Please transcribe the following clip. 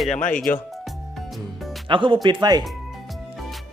จะมาอีกอยู่ เอาคือบ่ปิดไฟ